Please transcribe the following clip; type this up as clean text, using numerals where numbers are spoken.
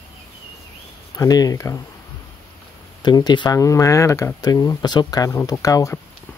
อันนี้ก็ ตึงตี้ฟังมาแล้วก็ตึงประสบการณ์ของตั๋วเก่าครับ